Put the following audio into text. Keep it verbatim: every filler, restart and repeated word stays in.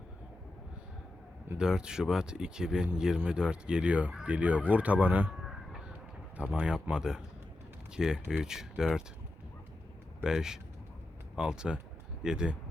dört Şubat iki bin yirmi dört geliyor, geliyor. Vur tabanı. Taban yapmadı. iki, üç, dört, beş, altı, yedi.